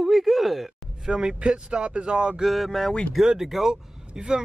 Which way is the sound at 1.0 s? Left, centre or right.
Centre.